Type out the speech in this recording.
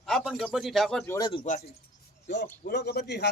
આ પણ ગબ્બરજી ઠાકોર જોડે જ ઊભા છે. જો બોલો ગબ્બરજી.